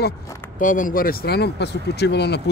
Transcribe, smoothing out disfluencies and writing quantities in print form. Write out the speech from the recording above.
Pa ovom gore stranom, pa se uključivalo na.